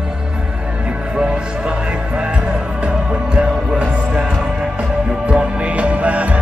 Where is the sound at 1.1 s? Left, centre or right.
Centre.